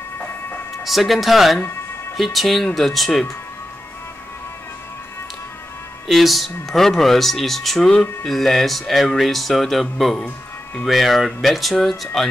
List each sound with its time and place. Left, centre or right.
0.8 s speech: centre
6.0 s speech: centre
7.9 s speech: centre
8.3 s speech: centre
10.2 s music: left
10.9 s speech: centre